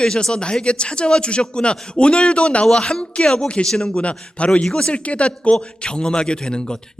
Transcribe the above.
되셔서 나에게 찾아와 주셨구나. 오늘도 나와 함께하고 계시는구나. 바로 이것을 깨닫고 경험하게 되는 것.